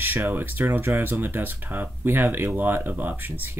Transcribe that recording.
Show external drives on the desktop. We have a lot of options here.